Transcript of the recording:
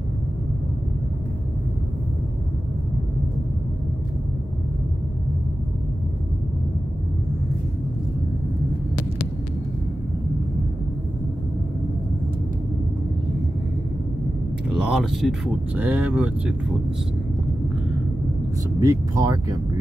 A lot of street foods, everywhere street foods. It's a big park and